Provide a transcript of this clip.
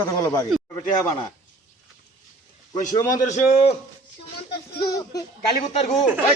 কথা বলো বাকি টেহা বানা। কই সুমন্তর সু কালীকুত্তার গু।